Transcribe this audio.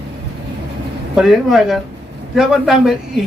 ประเดี๋ยวหน่อยกันเดี๋ยวมันนั่งไปอีก